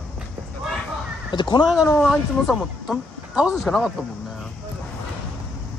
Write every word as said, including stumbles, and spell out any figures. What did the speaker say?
だってこの間のあいつもさ、もうと倒すしかなかったもんね。